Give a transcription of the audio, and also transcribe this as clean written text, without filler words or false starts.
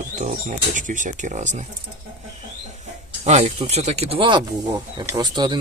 Того кнопочки всякі разні. А, їх тут все-таки два було. Я просто один.